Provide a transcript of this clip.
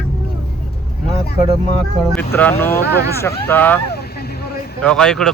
माकड माकड. मित्रांनो, बघू शकता, बघा इकडं.